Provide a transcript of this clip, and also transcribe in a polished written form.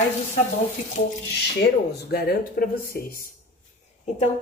Mas o sabão ficou cheiroso, garanto pra vocês. Então,